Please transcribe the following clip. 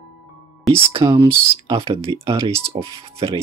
This comes after the arrest of three